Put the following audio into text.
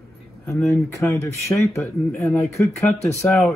And then kind of shape it. And I could cut this out.